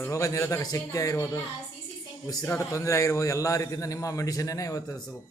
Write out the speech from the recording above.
ರೋಗ ನಿರೋಧಕ ಶಕ್ತಿ ಆಗಿರ್ಬೋದು, ಉಸಿರಾಟ ತೊಂದರೆ ಆಗಿರ್ಬೋದು, ಎಲ್ಲ ರೀತಿಯಿಂದ ನಿಮ್ಮ ಮೆಡಿಸಿನ್ನೇ ಇವತ್ತು.